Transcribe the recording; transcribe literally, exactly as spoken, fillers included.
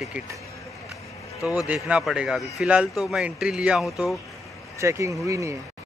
Ticket, तो वो देखना पड़ेगा। अभी फ़िलहाल तो मैं एंट्री लिया हूँ तो चेकिंग हुई नहीं है।